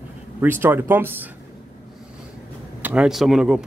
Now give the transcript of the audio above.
Restart the pumps. All right, so I'm gonna go.